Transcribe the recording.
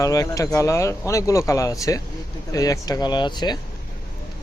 আরও একটা কালার, অনেকগুলো কালার আছে। এই একটা কালার আছে।